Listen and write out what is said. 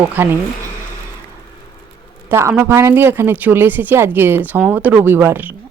ওখানেই। তা আমরা ফাইনালি এখানে চলে এসেছি। আজকে সম্ভবত রবিবার,